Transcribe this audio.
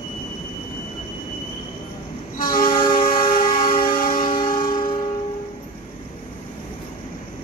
(no speech)